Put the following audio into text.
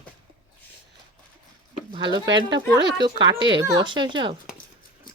ভালো প্যান্টটা পরে কেউ কাটে বসে সব।